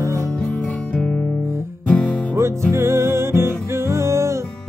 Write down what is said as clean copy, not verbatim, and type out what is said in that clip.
What's good is good.